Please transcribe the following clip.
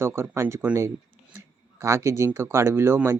ఒకరు పంచుకునేవి. కాకి జింకకు అడవిలో మంచి.